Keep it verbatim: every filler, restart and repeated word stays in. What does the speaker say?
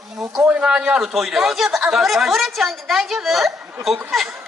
向こう側にあるトイレは大丈夫。あ、漏れ、漏れちゃうんで大丈夫？こ。